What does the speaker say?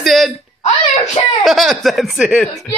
Did. I don't care. That's it.